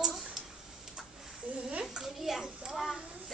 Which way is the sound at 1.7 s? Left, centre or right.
Centre.